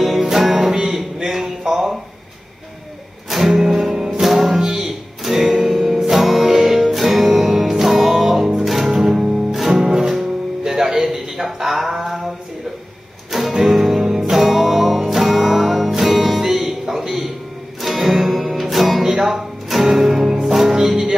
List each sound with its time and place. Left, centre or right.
0.0 s music: centre
3.4 s music: centre
13.5 s music: centre
14.3 s music: centre
19.1 s music: centre